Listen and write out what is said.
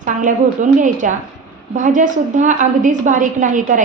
चांगल्या घोटून घ्यायच्या. भाज्यासुद्धा अगदीच बारीक नाही करायच्या.